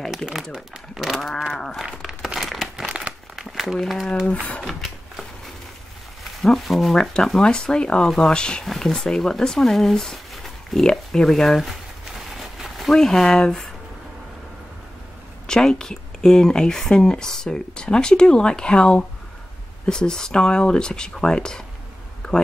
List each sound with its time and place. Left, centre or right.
0.6 s speech: centre
1.5 s speech: centre
2.0 s crumpling: centre
2.8 s crumpling: centre
3.3 s a sound: centre
4.3 s speech: left
4.6 s speech: centre
6.4 s speech: centre
7.4 s speech: centre
8.6 s speech: centre
12.4 s a sound: centre
12.9 s speech: centre
15.4 s speech: centre
22.2 s a sound: centre